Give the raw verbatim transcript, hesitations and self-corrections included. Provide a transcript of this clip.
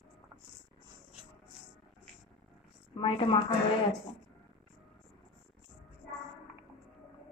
আমার এটা মাখা হয়ে গেছে।